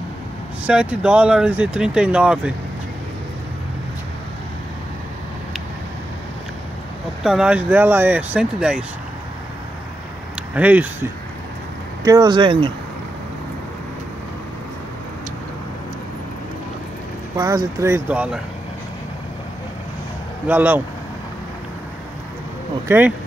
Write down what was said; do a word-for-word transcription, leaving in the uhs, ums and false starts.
sete dólares e trinta e nove. A octanagem dela é cento e dez. Race. Querosene. Quase três dólares. Galão. Ok?